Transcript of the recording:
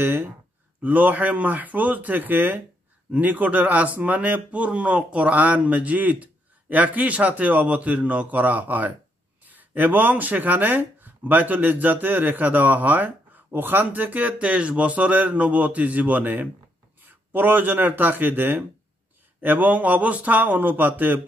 লোহে মাহফুজ থেকে নিকটের আসমানে পূর্ণ কোরআন মজিদ একই সাথে অবতীর্ণ করা হয় এবং সেখানে বাইতুল ইজ্জাতে রেখে দেওয়া হয়। ওখান থেকে 23 বছরের নবুয়তী জীবনে প্রয়োজনের তাকিদে এবং অবস্থা অনুপাতে।